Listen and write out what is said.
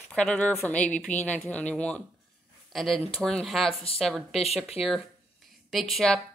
Predator from AVP 1991. And then torn in half Severed Bishop here. Big Shep.